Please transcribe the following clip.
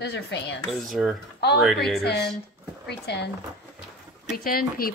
Those are fans. Those are All radiators. Pretend people.